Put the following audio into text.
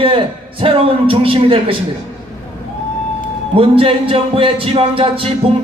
새로운 중심이 될 것입니다. 문재인 정부의 지방자치.